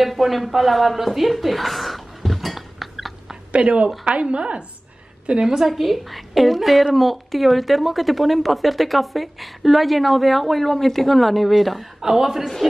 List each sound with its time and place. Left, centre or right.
0.0 s a woman's voice: centre
1.3 s dishes: centre
3.5 s a woman's voice: right
5.6 s a woman's voice: centre
12.0 s a man's voice: centre